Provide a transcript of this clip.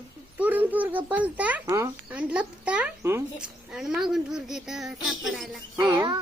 पुढून पोरग पलता आणि लपता आणि मागून पोरग येतं सापडायला.